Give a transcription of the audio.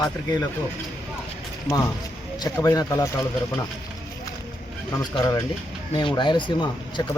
పాత్రికేయులకు మా చెక్కబైన కళాకారుల తరపున నమస్కారాలండి. మేము రాయలసీమ చెక్క.